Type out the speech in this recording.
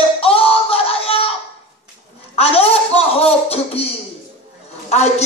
All that I am and ever hope to be, I